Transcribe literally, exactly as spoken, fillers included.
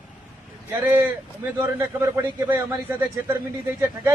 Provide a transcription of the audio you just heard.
જ્યારે ઉમેદવારોને ખબર પડી કે ભાઈ, અમારી સાથે છેતરપિંડી થઈ છે, ઠગાઈ.